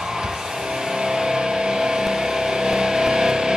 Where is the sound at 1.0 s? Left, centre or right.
Centre.